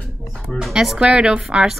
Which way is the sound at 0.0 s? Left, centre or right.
Centre.